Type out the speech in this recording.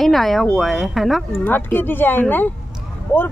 आया हुआ है, है ना? हटके डिजाइन है। और।